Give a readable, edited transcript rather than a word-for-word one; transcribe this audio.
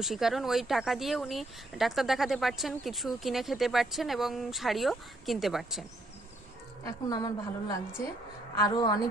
কারণ ওই টাকা দিয়ে উনি ডাক্তার দেখাতে পারছেন, কিছু কিনে খেতে পারছেন এবং শাড়িও কিনতে পারছেন। এখন আমার ভালো লাগছে। আরও অনেক।